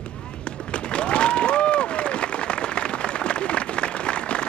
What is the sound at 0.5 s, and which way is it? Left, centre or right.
Applause, left.